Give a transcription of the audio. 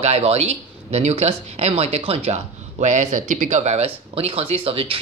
Golgi body, the nucleus, and mitochondria, whereas a typical virus only consists of the three.